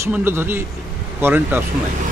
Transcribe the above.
Minute ଧରି current ଆସୁନାହିଁ।